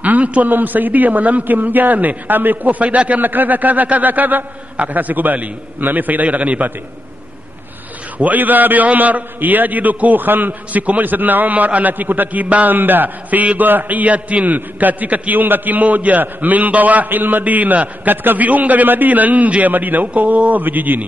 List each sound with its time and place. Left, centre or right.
0.0 s a sound: right
0.5 s a man's voice: right
3.2 s a man's voice: right
8.2 s a man's voice: right
10.7 s a man's voice: right
12.7 s a man's voice: right
15.4 s a man's voice: right